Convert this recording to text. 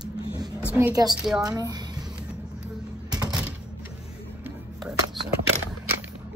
It's me against the army. Put this up.